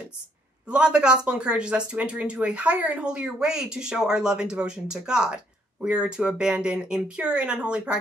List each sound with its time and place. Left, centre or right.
0.7 s speech: centre